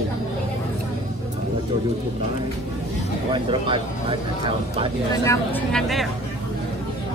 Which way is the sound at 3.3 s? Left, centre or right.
Centre.